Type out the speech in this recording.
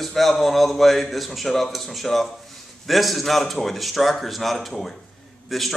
This valve on all the way, this one shut off, this one shut off. This is not a toy. The Stryker is not a toy. This